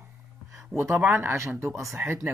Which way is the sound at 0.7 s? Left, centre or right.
Right.